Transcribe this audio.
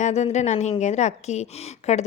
ಅದಂದರೆ ನಾನು ಹೇಗೆ ಅಂದರೆ ಅಕ್ಕಿ ಕಡ್ದು.